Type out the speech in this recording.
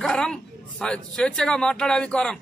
అధికారం, స్వేచ్ఛగా మాట్లాడే అధికారం.